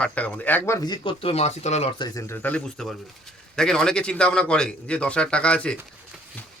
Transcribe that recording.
টাকার মধ্যে। একবার ভিজিট করতে হবে মা শীতলা লট শাড়ি সেন্টারে, তাহলে বুঝতে পারবেন। দেখেন, অনেকে চিন্তা ভাবনা করে যে 10,000 টাকা আছে।